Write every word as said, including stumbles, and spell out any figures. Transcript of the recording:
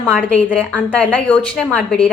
ಮಾಡದೇ ಇದ್ರೆ ಅಂತ ಎಲ್ಲ ಯೋಚನೆ ಮಾಡಬೇಡಿ.